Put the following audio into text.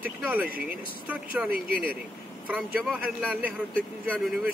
Technology in Structural Engineering from Jawaharlal Nehru Technological University.